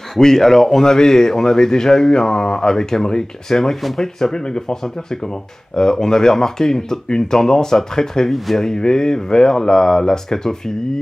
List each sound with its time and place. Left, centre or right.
0.2 s speech: centre